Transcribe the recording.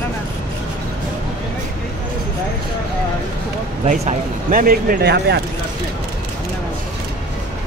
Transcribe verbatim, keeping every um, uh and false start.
भाई साइड में मैम एक मिनट यहाँ पे आप।